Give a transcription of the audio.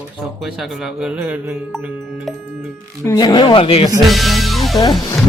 เฉาก๊วยชากะลาว error หนึ่งหนึ่งหนึ่งหนึ่ง ยังไม่หมดอีก